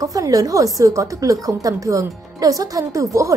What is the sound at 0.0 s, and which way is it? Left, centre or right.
A woman's voice, right.